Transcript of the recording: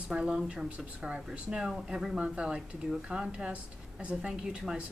My long-term subscribers know, every month I like to do a contest as a thank you to my